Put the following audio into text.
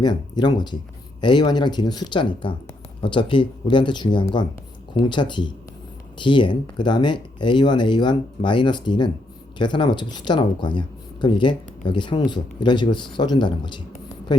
이런 거지. A1이랑 D는 숫자니까 어차피 우리한테 중요한 건 공차 D, DN, 그 다음에 A1, A1 마이너스 D는 계산하면 어차피 숫자 나올 거 아니야. 그럼 이게 여기 상수 이런 식으로 써준다는 거지. 그럼.